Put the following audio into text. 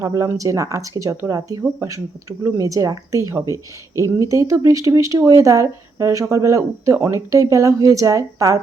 ভাবলাম যে না, আজকে যত রাতই হোক বাসনপত্রগুলো মেজে রাখতেই হবে। এমনিতেই তো বৃষ্টি বৃষ্টি ওয়েদার, সকালবেলা উঠতে অনেকটাই বেলা হয়ে যায়।